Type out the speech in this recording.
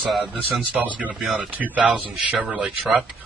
This install is going to be on a 2000 Chevrolet truck.